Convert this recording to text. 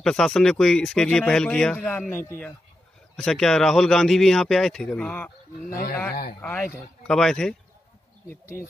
प्रशासन ने कोई इसके लिए पहल किया? इंतजाम नहीं किया। अच्छा, क्या राहुल गांधी भी यहाँ पे आए थे कभी? हाँ, नहीं आए थे। कब आए थे? ये 3।